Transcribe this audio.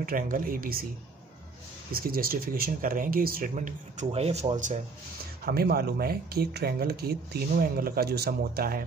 Triangle ABC। इसकी justification कर रहे हैं कि स्टेटमेंट ट्रू है या फॉल्स है। हमें मालूम है कि एक ट्रायंगल की तीनों एंगल का जो सम होता है।